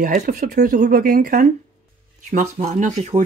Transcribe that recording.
Die Heißluftfritteuse rübergehen kann. Ich mache es mal anders. Ich hole